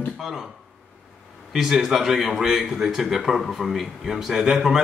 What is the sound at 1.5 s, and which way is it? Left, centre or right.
A man's voice, centre.